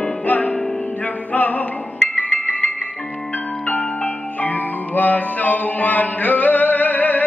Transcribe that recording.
Wonderful. You are so wonderful.